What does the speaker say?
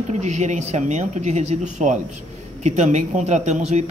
De Gerenciamento de Resíduos Sólidos, que também contratamos o